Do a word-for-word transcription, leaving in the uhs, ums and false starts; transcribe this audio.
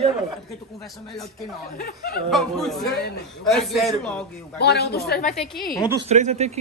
É porque tu conversa melhor do que nós. Você é sério. Logo, eu Bora, um dos três vai ter que ir. Um dos três vai ter que ir.